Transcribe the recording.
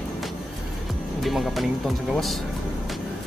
Hindi man kapanington sa gawas.